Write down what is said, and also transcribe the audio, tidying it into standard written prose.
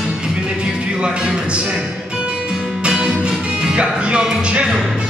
Even if you feel like you're insane. You got the young general.